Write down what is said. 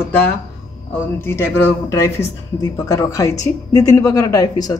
ବୋଦା ଆଉ ଏମିତି ଟାଇପ୍ର ଡ୍ରାଏ ଫିସ୍ ଦୁଇ ପ୍ରକାର ରଖାହେଇଛି, ଦୁଇ ତିନି ପ୍ରକାର ଡ୍ରାଏ ଫିସ୍।